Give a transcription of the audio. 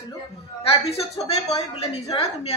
তাৰপিছত চবে কয় বোলে, নিজৰা তুমি।